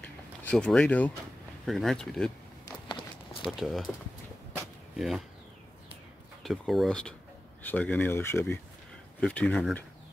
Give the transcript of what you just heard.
Silverado. Friggin' rights we did. But yeah. Typical rust. Just like any other Chevy. 1500.